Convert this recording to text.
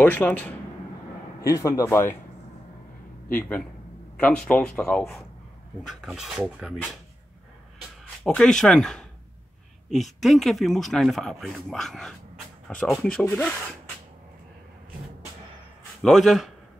Deutschland helfen dabei. Ich bin ganz stolz darauf und ganz froh damit. Okay, Sven, ich denke, wir müssen eine Verabredung machen. Hast du auch nicht so gedacht? Leute,